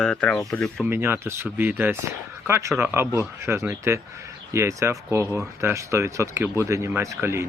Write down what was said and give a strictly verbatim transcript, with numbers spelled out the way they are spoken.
Треба буде поміняти собі десь качура або ще знайти яйце, в кого теж сто відсотків буде німецька лінія.